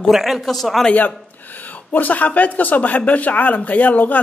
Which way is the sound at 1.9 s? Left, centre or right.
Left.